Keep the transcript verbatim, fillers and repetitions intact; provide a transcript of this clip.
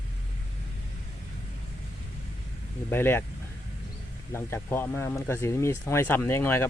นี่ใบแรก หลังจากเพาะมามันก็สิมีห้อยซ้ำเล็กน้อยครับ